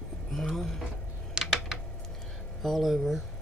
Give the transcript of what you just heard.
Well, all over.